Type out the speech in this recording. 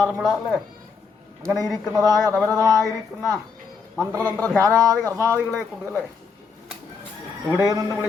ആറന്മുള അല്ലേ? അങ്ങനെ ഇരിക്കുന്നതായ അനവരതമായിരിക്കുന്ന മന്ത്രതന്ത്ര ധ്യാനാദി കർമാദികളെ കൊണ്ട് അല്ലേ ഇവിടെ നിന്ന്.